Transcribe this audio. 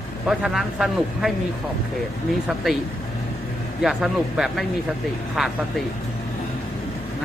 เพราะฉะนั้นสนุกให้มีขอบเขตมีสติ อย่าสนุกแบบไม่มีสติขาดสติ